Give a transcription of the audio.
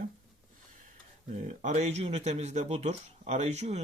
Arayıcı ünitemiz de budur. Arayıcı.